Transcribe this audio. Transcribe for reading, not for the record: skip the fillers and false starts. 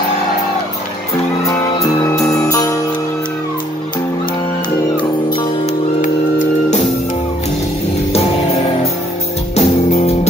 (no speech)